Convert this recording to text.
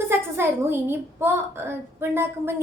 Success ആയിരുന്നു. ഇനിയിപ്പോൾ ഉണ്ടാക്കുമ്പോൾ.